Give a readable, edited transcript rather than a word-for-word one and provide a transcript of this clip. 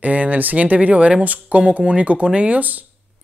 En el siguiente vídeo veremos cómo comunico con ellos.